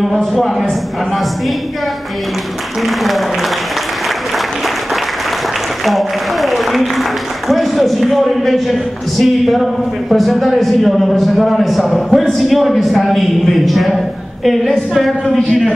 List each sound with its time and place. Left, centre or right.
5.9 s speech: centre